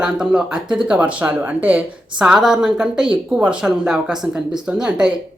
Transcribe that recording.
ప్రాంతంలో అత్యధిక వర్షాలు అంటే సాధారణం కంటే ఎక్కువ వర్షాలు ఉండే అవకాశం కనిపిస్తుంది. అంటే